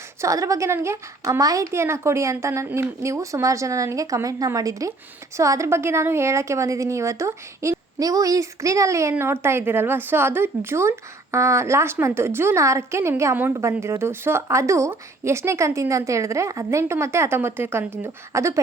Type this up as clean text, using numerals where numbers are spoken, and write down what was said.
So ಅದ್ರ ಬಗ್ಗೆ ನನಗೆ ಮಾಹಿತಿಯನ್ನು ಕೊಡಿ ಅಂತ ನೀವು ಸುಮಾರು ಜನ ನನಗೆ ಕಮೆಂಟ್ನ ಮಾಡಿದ್ರಿ. ಸೊ ಅದ್ರ ಬಗ್ಗೆ ನಾನು ಹೇಳೋಕ್ಕೆ ಬಂದಿದ್ದೀನಿ ಇವತ್ತು. ನೀವು ಈ ಸ್ಕ್ರೀನಲ್ಲಿ ಏನು ನೋಡ್ತಾ ಇದ್ದೀರಲ್ವ, ಸೊ ಅದು June last month June 6ಕ್ಕೆ ನಿಮಗೆ ಅಮೌಂಟ್ ಬಂದಿರೋದು. ಸೊ ಅದು ಎಷ್ಟನೇ ಕಂತಿಂದ ಅಂತ ಹೇಳಿದ್ರೆ 18 ಮತ್ತು 19 ಕಂತಿಂದು ಅದು.